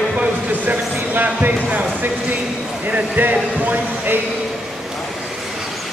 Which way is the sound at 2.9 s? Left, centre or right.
Right.